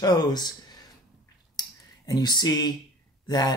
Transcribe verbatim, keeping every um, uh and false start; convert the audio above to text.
Toes, and you see that.